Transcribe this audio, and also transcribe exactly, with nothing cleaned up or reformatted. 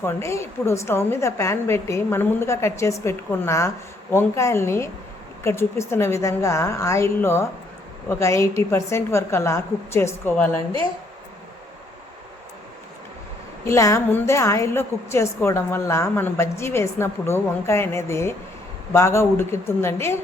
ఇప్పుడు స్టవ్ మీద ప్యాన్ పెట్టి మనం ముందుగా కట్ చేసి పెట్టుకున్న వంకాయల్ని ఇక్కడ చూపిస్తున్న విధంగా ఆయిల్లో ఒక ఎయిటీ పర్సెంట్ వరకు అలా కుక్ చేసుకోవాలండి. ఇలా ముందే ఆయిల్లో కుక్ చేసుకోవడం వల్ల మనం బజ్జీ వేసినప్పుడు వంకాయ అనేది బాగా ఉడుకుతుందండి.